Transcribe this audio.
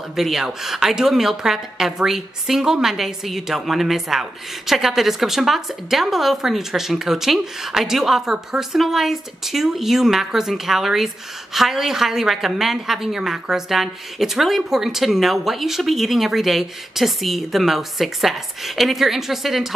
Video. I do a meal prep every single Monday, so you don't want to miss out. Check out the description box down below for nutrition coaching. I do offer personalized to you macros and calories. Highly, highly recommend having your macros done. It's really important to know what you should be eating every day to see the most success. And if you're interested in